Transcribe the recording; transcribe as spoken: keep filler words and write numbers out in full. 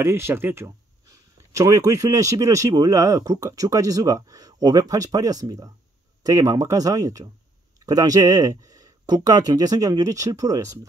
시작됐죠. 천구백구십칠 년 십일월 십오일 날 국가, 주가지수가 오백팔십팔이었습니다. 되게 막막한 상황이었죠. 그 당시에 국가 경제성장률이 칠 퍼센트였습니다.